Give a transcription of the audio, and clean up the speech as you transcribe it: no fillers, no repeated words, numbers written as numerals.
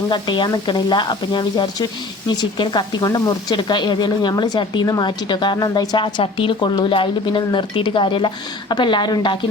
Cut ചെയ്യാൻ നിൽക്കണില്ല. അപ്പം ഞാൻ വിചാരിച്ചു ഇനി ചിക്കൻ കത്തി കൊണ്ട് മുറിച്ചെടുക്കുക. ഏതായാലും നമ്മൾ ചട്ടിയിൽ നിന്ന് മാറ്റിട്ടോ. കാരണം എന്താ വെച്ചാൽ ആ ചട്ടിയിൽ കൊള്ളൂല, അതിൽ പിന്നെ നിർത്തിയിട്ട് കാര്യമില്ല. അപ്പോൾ എല്ലാവരും ഉണ്ടാക്കി.